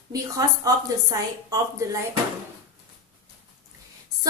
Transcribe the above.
Because of the size of the lion.